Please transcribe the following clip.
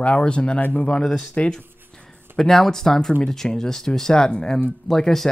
Hours and then I'd move on to this stage. But now it's time for me to change this to a satin. And like I said,